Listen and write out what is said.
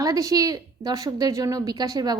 বাংলাদেশি দর্শকদের জন্য বিকাশের ব্যবস্থা।